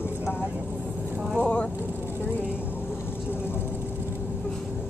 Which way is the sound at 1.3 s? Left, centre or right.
Left.